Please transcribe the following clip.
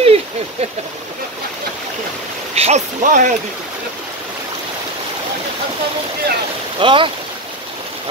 حصلة هذه. حصلة ممتعة. ها؟